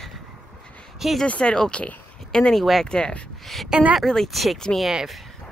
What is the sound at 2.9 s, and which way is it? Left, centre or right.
Speech, centre.